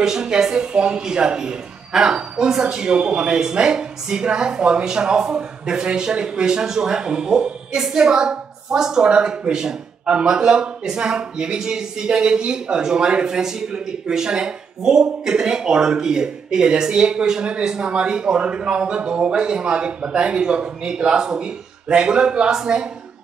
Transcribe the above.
Equation कैसे form की जाती है, है ना, उन सब चीजों को हमें इसमें सीखना है। Formation of differential equations जो है उनको। इसके बाद first order equation, अब मतलब इसमें हम ये भी चीज सीखेंगे कि जो हमारी डिफरेंशियल इक्वेशन है वो कितने ऑर्डर की है, ठीक है। जैसे ये इक्वेशन है तो इसमें हमारी ऑर्डर कितना होगा, 2 होगा। ये हम आगे बताएंगे जो अपनी क्लास होगी, रेगुलर क्लास लें।